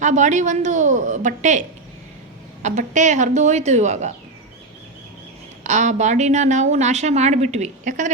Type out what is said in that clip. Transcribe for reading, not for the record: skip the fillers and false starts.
ಆ ಬಾಡಿ ಒಂದು ಬಟ್ಟೆ, ಆ ಬಟ್ಟೆ ಹರಿದು ಹೋಯಿತು. ಇವಾಗ ಆ ಬಾಡಿನ ನಾವು ನಾಶ ಮಾಡಿಬಿಟ್ವಿ. ಯಾಕಂದರೆ.